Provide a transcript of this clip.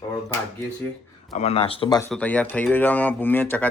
હવે ભાગીએ છીએ. આમાં નાસ્તો બાસ્તો તૈયાર થઈ રહ્યો છે. આમાં ભૂમિએ ચકા.